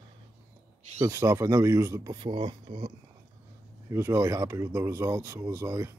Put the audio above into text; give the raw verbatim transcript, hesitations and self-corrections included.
Good stuff. I never used it before, but he was really happy with the results, so was I.